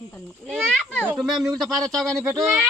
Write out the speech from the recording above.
పెట్టు, మేము మిగిలితే పారేస్తావు కానీ పెట్టు.